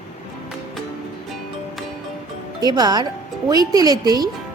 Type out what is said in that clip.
এবার ওই তেলেতেই